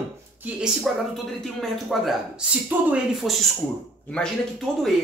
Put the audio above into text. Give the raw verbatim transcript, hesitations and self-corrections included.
Que esse quadrado todo ele tem um metro quadrado. Se todo ele fosse escuro, imagina que todo ele